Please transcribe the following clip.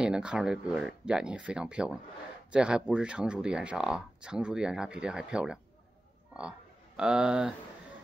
也能看出来鸽子眼睛非常漂亮。这还不是成熟的岩沙啊，成熟的岩沙比这还漂亮啊。